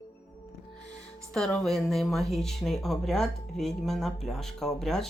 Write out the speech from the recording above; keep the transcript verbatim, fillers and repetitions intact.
Старовинний магічний обряд «Відьмина пляшка». Обряд.